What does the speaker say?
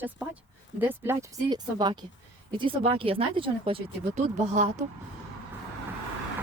Спать, де сплять всі собаки. І ті собаки, я знаєте, чого не хочу йти? Бо тут багато.